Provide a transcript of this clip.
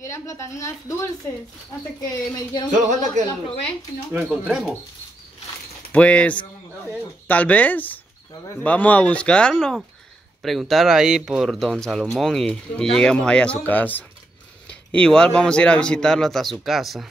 Eran plataninas dulces, hasta que me dijeron que no, Solo falta que la probé, ¿no? Lo encontremos. Pues tal vez vamos a buscarlo, preguntar ahí por don Salomón y lleguemos ahí a su casa. Igual vamos a ir a visitarlo hasta su casa.